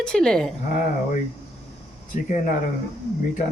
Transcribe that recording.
ছিলে? হ্যাঁ, ওই চিকেন আর মিট।